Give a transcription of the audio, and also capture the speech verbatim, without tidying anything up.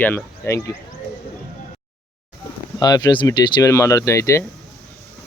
అన్న, thank you. Hi friends, me test మాట్లాడుతున్నా అయితే.